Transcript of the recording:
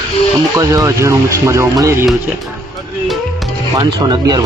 અમુક જ ઝીણું મિક્સમાં જોવા મળી રહ્યું છે. 511.